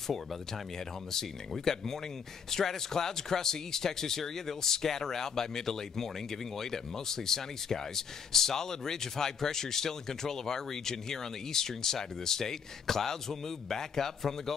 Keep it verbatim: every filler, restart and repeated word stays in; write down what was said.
Four by the time you head home this evening. We've got morning stratus clouds across the East Texas area. They'll scatter out by mid to late morning, giving way to mostly sunny skies. Solid ridge of high pressure still in control of our region here on the eastern side of the state. Clouds will move back up from the Gulf.